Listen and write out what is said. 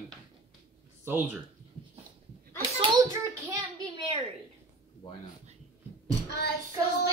Soldier. A soldier can't be married. Why not? Because